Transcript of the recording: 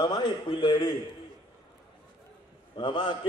Màmá ìpìlẹ̀ rè màmá.